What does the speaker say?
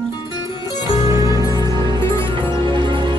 (no speech)